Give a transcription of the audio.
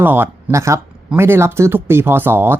ลอดนะครับ ไม่ได้รับซื้อทุกปีพศ.